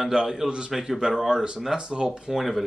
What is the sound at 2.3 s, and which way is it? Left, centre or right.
Speech, centre.